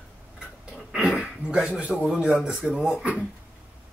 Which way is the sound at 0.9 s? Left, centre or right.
Centre.